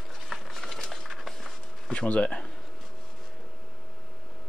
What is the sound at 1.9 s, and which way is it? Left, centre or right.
Speech, left.